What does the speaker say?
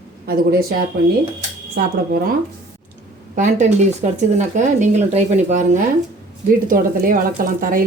அது கூட ஷேர் பண்ணி சாப்பிட போகிறோம். பேண்டன் லீவ்ஸ் கிடச்சிதுனாக்கா நீங்களும் ட்ரை பண்ணி பாருங்கள். வீட்டு தோட்டத்திலேயே வளர்க்கலாம். தரையில்.